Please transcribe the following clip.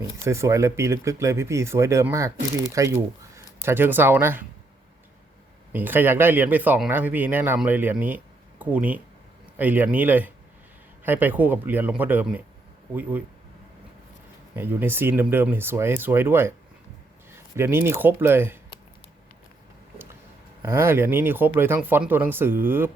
นี่สวยๆเลยปีลึกๆเลยพี่ๆสวยเดิมมากพี่ๆใครอยู่ฉะเชิงเทรานะ นี่ใครอยากได้เหรียญไปส่องนะพี่ๆแนะนำเลยเหรียญนี้ คู่นี้ ไอเหรียญนี้เลย ให้ไปคู่กับเหรียญหลวงพ่อเดิมนี่อุ้ยอุ้ย เนี่ยอยู่ในซีนเดิมๆนี่สวยสวยด้วย เหรียญนี้นี่ครบเลย เหรียญนี้นี่ครบเลยทั้งฟอนต์ตัวหนังสือ